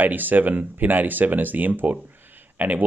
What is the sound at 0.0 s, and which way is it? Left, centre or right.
Speech, right.